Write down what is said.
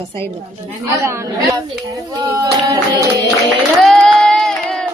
Side.